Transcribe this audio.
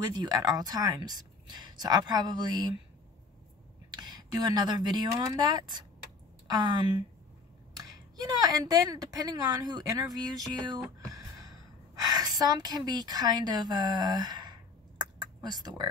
With you at all times. So I'll probably do another video on that. You know, and then depending on who interviews you, some can be kind of, what's the word?